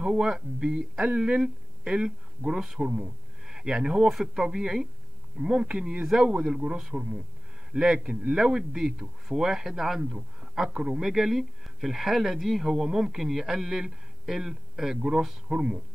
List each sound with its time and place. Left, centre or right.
0.0 s speech: centre
10.4 s a sound: centre
10.8 s speech: centre